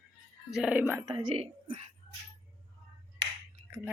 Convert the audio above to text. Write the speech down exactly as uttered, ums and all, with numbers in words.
જય માતાજી.